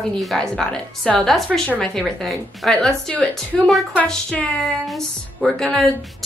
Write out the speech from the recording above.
To you guys about it. So that's for sure my favorite thing. All right, let's do two more questions. We're gonna